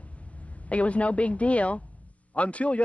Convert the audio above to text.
Like it was no big deal. Until